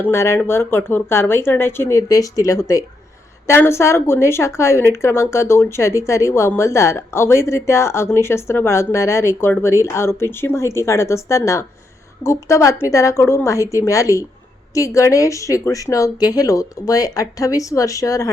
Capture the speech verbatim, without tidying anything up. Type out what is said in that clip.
बाळगणाऱ्यांवर कठोर कारवाई करण्याचे निर्देश दिले होते. त्यानुसार गुन्हे शाखा युनिट क्रमांक दोनचे अधिकारी व अंमलदार अवैधरित्या अग्निशस्त्र बाळगणाऱ्या रेकॉर्डवरील आरोपींची माहिती काढत असताना गुप्त बातमीदाराकडून माहिती मिळाली की गणेश श्रीकृष्ण गेहलोत, वय अठ्ठावीस वर्ष, राहणार.